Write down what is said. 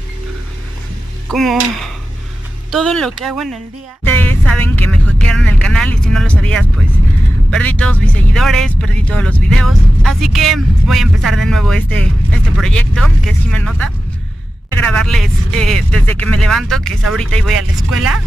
Como todo lo que hago en el día. Ustedes saben que me hackearon el canal y si no lo sabías, pues perdí todos mis seguidores, perdí todos los videos. Así que voy a empezar de nuevo este proyecto, que es Jimenota. Voy a grabarles desde que me levanto, que es ahorita y voy a la escuela.